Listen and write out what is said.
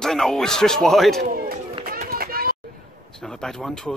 Oh, it's just wide. It's not a bad one towards.